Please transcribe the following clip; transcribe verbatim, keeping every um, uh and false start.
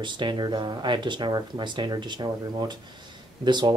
Standard, uh, I have Dish Network, my standard Dish Network remote. This will